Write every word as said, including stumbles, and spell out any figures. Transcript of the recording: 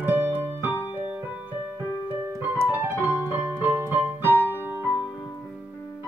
(no speech)